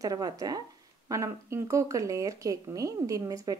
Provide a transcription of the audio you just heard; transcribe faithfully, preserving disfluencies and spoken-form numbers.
తర్వాత మనం ఇంకొక లేయర్ కేక్ని దీని మీద.